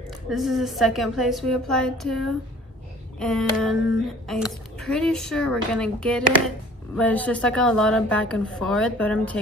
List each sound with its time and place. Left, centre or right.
0.3 s a woman's voice: centre